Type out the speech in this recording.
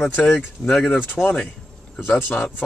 To take negative 20, because that's not fun.